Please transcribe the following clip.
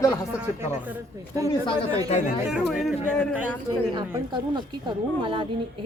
आपल्याला हस्तक्षेप करावा लागेल. तुम्ही सांगा ताई, काय झालं? नाही, आपण करू, नक्की करू. मला आधी.